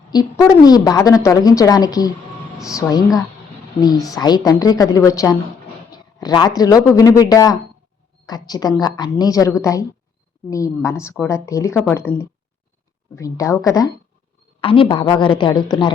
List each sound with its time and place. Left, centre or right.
0.1 s a woman's voice: centre